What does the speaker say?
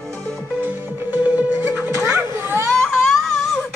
Wow!